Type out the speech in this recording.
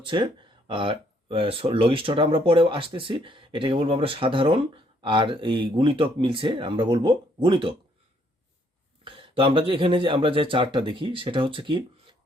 হচ্ছে লঘিষ্ঠটা আমরা পরে আসতেছি, এটাকে বলবো আমরা সাধারণ, আর এই গুণিতক মিলছে আমরা বলবো গুণিতক। তো আমরা যে এখানে যে চার্টটা দেখি সেটা হচ্ছে কি,